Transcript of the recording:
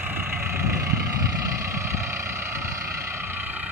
(no speech)